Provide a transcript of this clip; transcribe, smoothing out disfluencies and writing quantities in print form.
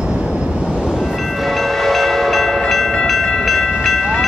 (no speech)